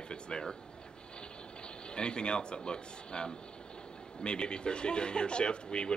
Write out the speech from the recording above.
If it's there. Anything else that looks maybe Thursday during your shift, we would.